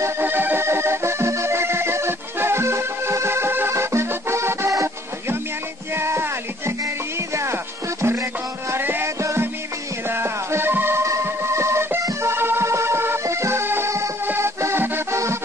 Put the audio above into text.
Adiós, mi Alicia, Alicia querida, te recordaré toda mi vida.